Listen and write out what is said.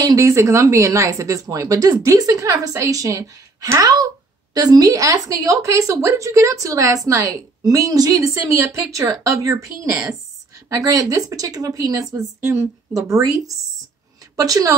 Indecent because I'm being nice at this point, but just decent conversation. How does me asking you, okay, so what did you get up to last night, means you need to send me a picture of your penis? Now, granted, this particular penis was in the briefs, but you know,